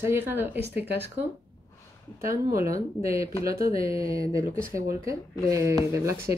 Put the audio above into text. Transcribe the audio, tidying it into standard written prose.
Ha llegado este casco tan molón de piloto de Luke Skywalker, de Black Series.